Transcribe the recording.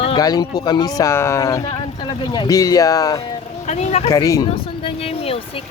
Galing po kami sa Kahinaan talaga niya. Villa Kanina kasi Karin. sinusundan niya yung music.